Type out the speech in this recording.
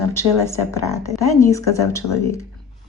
Навчилася прати. Та ні, сказав чоловік.